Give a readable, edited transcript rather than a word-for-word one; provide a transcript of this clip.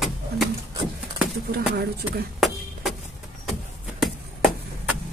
तो पूरा हार्ड हो चुका है।